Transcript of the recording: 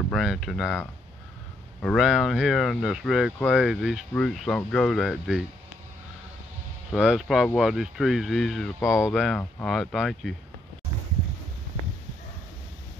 Branching out. Around here in this red clay, these roots don't go that deep. So that's probably why these trees are easy to fall down. All right, thank you.